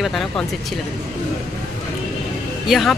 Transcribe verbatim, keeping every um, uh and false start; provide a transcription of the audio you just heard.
बताना कौन सी अच्छी लग रही है। यहाँ।